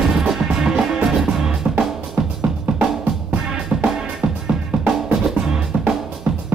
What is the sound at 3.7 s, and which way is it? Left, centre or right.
Music, right.